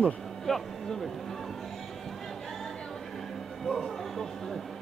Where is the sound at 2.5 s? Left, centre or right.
Centre.